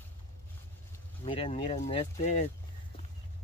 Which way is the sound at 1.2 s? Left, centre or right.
Centre.